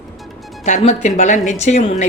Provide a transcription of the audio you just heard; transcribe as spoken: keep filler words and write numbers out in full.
தர்மத்தின் பலன் நிச்சயம் உன்னை.